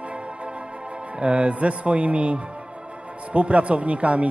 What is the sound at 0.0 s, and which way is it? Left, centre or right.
Speech, right.